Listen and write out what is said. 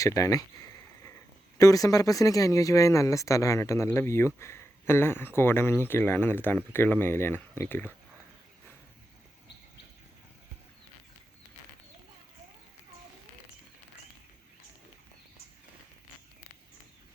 ഷെഡാണ്. Tourism പർപ്പസിനൊക്കെ അനുയോജ്യമായ നല്ല സ്ഥലമാണ് കേട്ടോ. നല്ല വ്യൂ, നല്ല കോടമഞ്ഞൊക്കെയുള്ളതാണ്, നല്ല തണുപ്പൊക്കെയുള്ള മേഖലയാണ്. നോക്കിയുള്ളൂ.